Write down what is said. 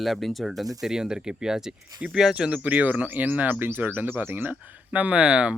அப்படின்னு சொல்லிட்டு வந்து தெரிய வந்திருக்கு. இப்பயாச்சும் வந்து புரிய வரணும். என்ன அப்படின்னு சொல்லிட்டு வந்து பார்த்தீங்கன்னா, நம்ம